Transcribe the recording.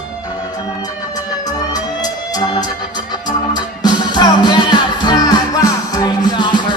Broken outside while things are.